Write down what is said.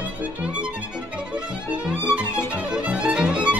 (no speech)